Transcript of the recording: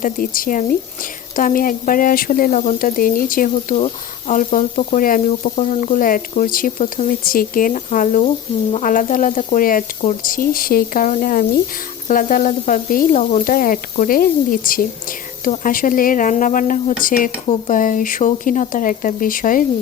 দিচ্ছি আমি। তো আমি একবারে আসলে লবণটা দিইনি, যেহেতু অল্প অল্প করে আমি উপকরণগুলো অ্যাড করছি। প্রথমে চিকেন, আলু আলাদা আলাদা করে অ্যাড করছি, সেই কারণে আমি আলাদা আলাদাভাবেই লবণটা অ্যাড করে দিচ্ছি। তো আসলে রান্নাবান্না হচ্ছে খুব শৌখিনতার একটা বিষয়।